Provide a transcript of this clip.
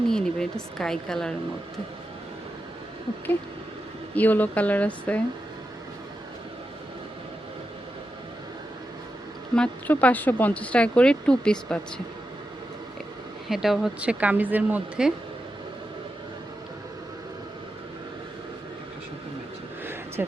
নিয়ে নেবেন। এটা স্কাই কালারের মধ্যে। ওকে, ইয়েলো কালার আছে। মাত্র 550 টাকা করে 2 পিস পাচ্ছে। এটাও হচ্ছে কামিজের মধ্যে। আচ্ছা।